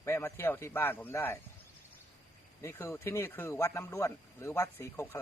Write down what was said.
แวะมาเที่ยวที่บ้านผมได้ นี่คือที่นี่คือวัดน้ำด้วน หรือวัดศรีคงค